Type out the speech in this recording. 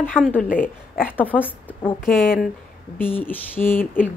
الحمد لله احتفظت وكان بالشيل.